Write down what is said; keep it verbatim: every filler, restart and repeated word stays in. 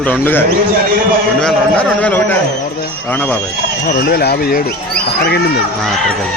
రెండుగా రెండు వేల రెండా రెండు వేల ఒకటా రమణ బాబాయ్? రెండు వేల యాభై ఏడు అక్కడికి వెళ్ళింది అది. ఆ, అక్కడికి వెళ్ళింది.